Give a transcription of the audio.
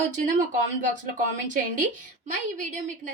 వచ్చిందో మా కామెంట్ బాక్స్లో కామెంట్ చేయండి. మా ఈ వీడియో మీకు.